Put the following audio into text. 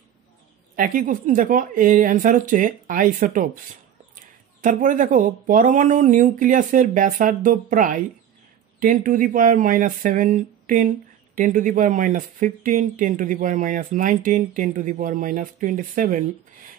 একই কোশ্চেন দেখো, এর অ্যান্সার হচ্ছে আইসোটোপস। তারপরে দেখো, পরমাণু নিউক্লিয়াসের ব্যাসার্ধ প্রায় 10 to the power -17, 10 to the power -15, 10 to the power -19, 10 to the power -27।